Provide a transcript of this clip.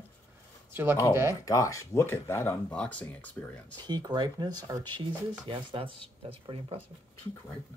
It's your lucky day. Oh my gosh, look at that unboxing experience. Peak ripeness, our cheeses. Yes, that's pretty impressive. Peak ripeness.